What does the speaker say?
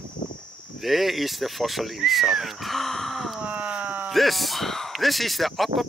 There is the fossil inside. Wow. This is the upper